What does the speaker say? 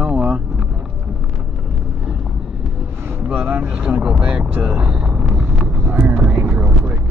But I'm just going to go back to the Iron Range real quick.